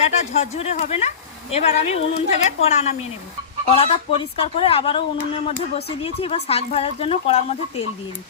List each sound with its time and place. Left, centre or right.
0.3 s speech: left